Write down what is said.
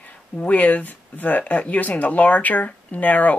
with the using the larger narrow